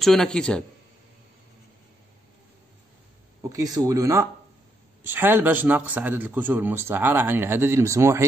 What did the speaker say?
60 كتاب، وكيسولونا شحال باش ناقص عدد الكتب المستعارة عن العدد المسموح.